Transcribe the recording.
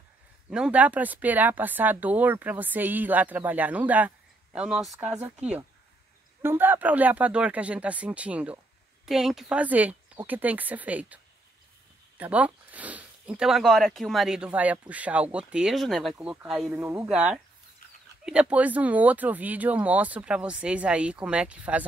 Não dá pra esperar passar a dor pra você ir lá trabalhar, não dá. É o nosso caso aqui, ó. Não dá pra olhar pra dor que a gente tá sentindo. Tem que fazer o que tem que ser feito, tá bom? Então agora aqui o marido vai puxar o gotejo, né? Vai colocar ele no lugar. E depois, num outro vídeo, eu mostro pra vocês aí como é que faz.